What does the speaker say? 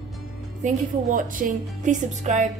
Thank you for watching. Please subscribe.